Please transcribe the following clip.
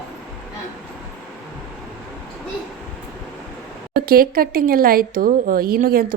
Cake cutting ಎಲ್ಲ ಆಯಿತು. ಈನುಗೆ ಅಂತೂ.